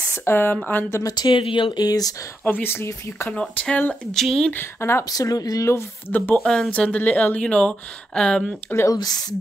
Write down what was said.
And the material is obviously, if you cannot tell, jean. And I absolutely love the buttons and the little, you know, little